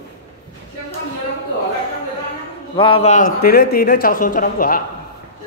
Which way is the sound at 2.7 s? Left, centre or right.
Centre.